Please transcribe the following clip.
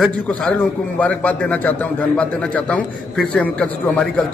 जी को, सारे लोगों को मुबारकबाद देना चाहता हूँ, धन्यवाद देना चाहता हूँ। फिर से हम कल से जो हमारी गलती।